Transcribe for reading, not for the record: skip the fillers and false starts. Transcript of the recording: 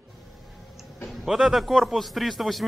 Вот это корпус 380.